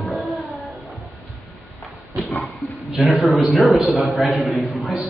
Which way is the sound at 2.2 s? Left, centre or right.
Left.